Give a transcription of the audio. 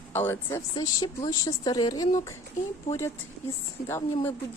Але це все ще площа Старий Ринок і поряд із давніми будівлями.